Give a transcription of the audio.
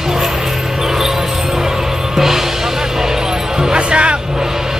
阿翔。